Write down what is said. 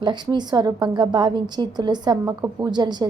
లక్ష్మీ స్వరూపంగా భావించి తులసమ్మకు పూజలు.